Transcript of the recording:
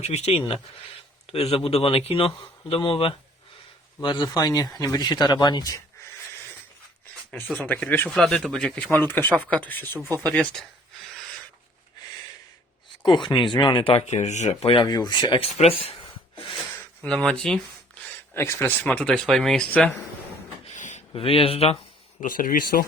Oczywiście inne. Tu jest zabudowane kino domowe. Bardzo fajnie, nie będzie się tarabanić. Więc tu są takie dwie szuflady, tu będzie jakaś malutka szafka, tu jeszcze subwoofer jest. W kuchni zmiany takie, że pojawił się ekspres dla Madzi. Ekspres ma tutaj swoje miejsce. Wyjeżdża do serwisu.